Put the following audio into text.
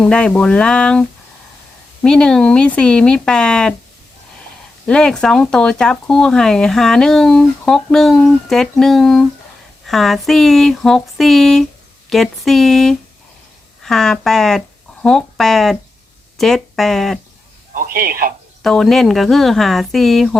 ได้บนล่าง มี1มี4มี8เลขสองโตวจับคู่ให้51 61 71 54 64 74 58 68 78 โอเคครับ โตเน้นก็คือ54